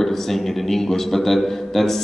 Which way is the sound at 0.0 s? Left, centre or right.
Centre.